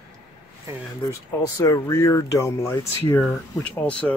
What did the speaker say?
And there's also rear dome lights here, which also